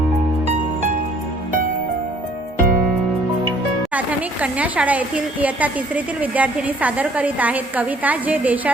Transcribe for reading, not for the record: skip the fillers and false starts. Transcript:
प्राथमिक कन्या शाळा येथील इयत्ता तिसरीतील विद्यार्थिनी सादर करीत आहेत कविता, जे देशा.